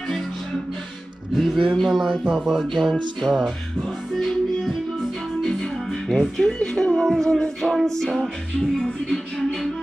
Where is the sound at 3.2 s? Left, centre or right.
Centre.